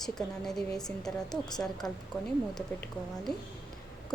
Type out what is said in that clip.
Chicken అనేది వేసిన తర్వాత ఒకసారి కలుపుకొని మూత పెట్టుకోవాలి. ఒక